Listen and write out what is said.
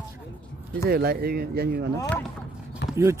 Hindi sa'yo, like, yan yung ano? YouTube.